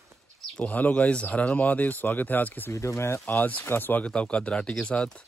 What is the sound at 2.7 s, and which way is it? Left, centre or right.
Speech, left.